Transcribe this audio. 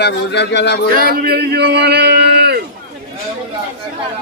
चला.